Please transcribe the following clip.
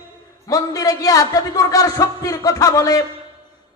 মন্দিরে গিয়া দেবী দুর্গার শক্তির কথা বলে।